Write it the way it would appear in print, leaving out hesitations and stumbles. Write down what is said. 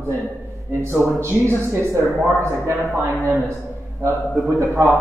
In. And so when Jesus gets there, Mark is identifying them as with the